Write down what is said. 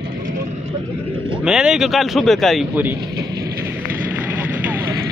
मैं नहीं कि कल सुबह करी पूरी।